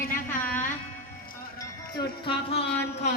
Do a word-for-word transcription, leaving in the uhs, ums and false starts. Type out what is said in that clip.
นะคะ จุดขอพรขอ